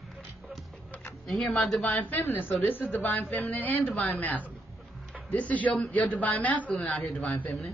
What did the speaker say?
And here my divine feminine. So this is divine feminine and divine masculine. This is your divine masculine out here, divine feminine.